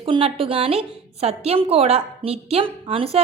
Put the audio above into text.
చేసుకున్నట్టుగానే సత్యం కూడా నిత్యం.